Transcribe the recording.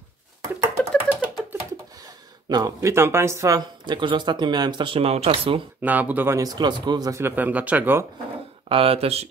No, witam Państwa. Jako że ostatnio miałem strasznie mało czasu na budowanie z klocków, za chwilę powiem dlaczego, ale też